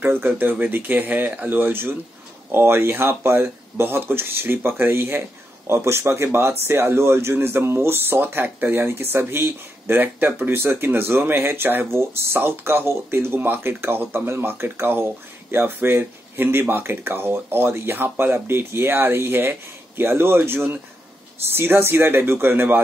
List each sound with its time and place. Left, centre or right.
0.0 s speech: right